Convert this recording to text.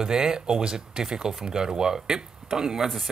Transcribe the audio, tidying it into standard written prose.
There, or was it difficult from go to woe? It, as I